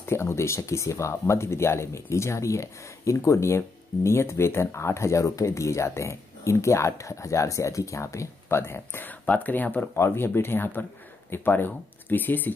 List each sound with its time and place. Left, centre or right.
0.0 s speech: left
9.2 s speech: left
9.9 s speech: left